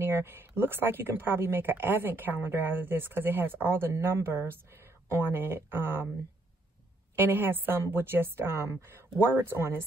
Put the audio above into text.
There looks like you can probably make an advent calendar out of this because it has all the numbers on it. And it has some with just words on it.